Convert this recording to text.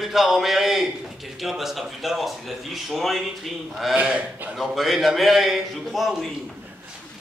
Plus tard en mairie. Et quelqu'un passera plus tard voir ces affiches sont dans les vitrines. Ouais, un employé de la mairie. Je crois, oui.